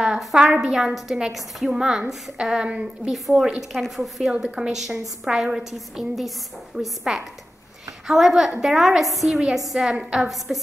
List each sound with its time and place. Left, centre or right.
0.0 s a woman's voice: centre
3.1 s a woman's voice: centre
10.5 s a woman's voice: right